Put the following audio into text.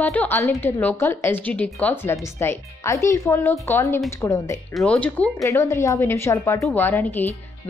పాటు unlimited local STD calls లభిస్తాయి. అయితే ఈ ఫోన్లో కాల్ లిమిట్ కూడా ఉంది. రోజుకు 250 నిమిషాల పాటు, వారానికి